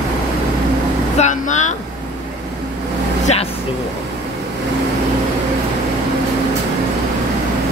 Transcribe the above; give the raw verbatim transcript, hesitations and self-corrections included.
什么？吓死我！